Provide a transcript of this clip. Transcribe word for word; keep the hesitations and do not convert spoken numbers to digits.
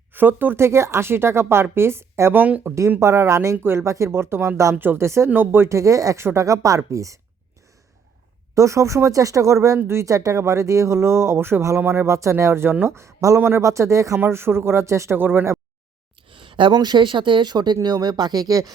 সত্তর থেকে আশি টাকা পার পিস এবং ডিম পাড়া রানিং কোয়েল পাখির বর্তমান দাম চলতেছে নব্বই থেকে একশো টাকা পার পিস। তো সবসময় চেষ্টা করবেন দুই চার টাকা বাড়ি দিয়ে হলেও অবশ্যই ভালো মানের বাচ্চা নেওয়ার জন্য, ভালো মানের বাচ্চা দিয়ে খামার শুরু করার চেষ্টা করবেন এবং সেই সাথে সঠিক নিয়মে পাখিকে।